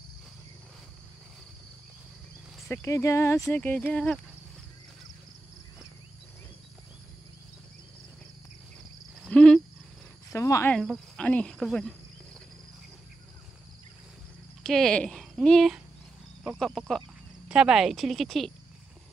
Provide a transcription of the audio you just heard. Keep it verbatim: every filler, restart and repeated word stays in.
Sekejap, sekejap. Semak kan ah, ni kebun. Okey, ni pokok-pokok cabai, cili kecil.